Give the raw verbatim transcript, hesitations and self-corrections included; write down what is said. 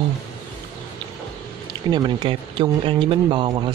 Cái này mình kẹp chung ăn với bánh bò hoặc là.